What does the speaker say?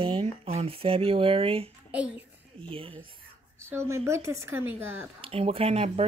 On February 8th. Yes. So my birthday's coming up. And what kind of